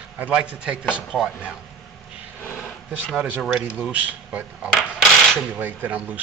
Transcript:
I'd like to take this apart now. This nut is already loose, but I'll simulate that I'm loose.